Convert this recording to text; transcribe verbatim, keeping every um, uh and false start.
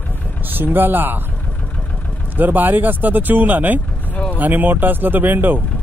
शिंगाला जर बारीक असता तर चिवना नाही आणि मोठा असला तर बेंडव.